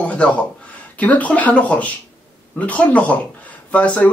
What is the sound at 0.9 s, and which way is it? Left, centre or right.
Speech, centre.